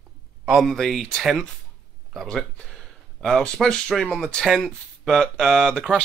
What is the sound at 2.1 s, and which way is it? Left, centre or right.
Speech, centre.